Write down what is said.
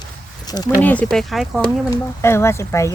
มื้อนี้สิไปขายของอยู่แมันบ่ เออว่าสิไป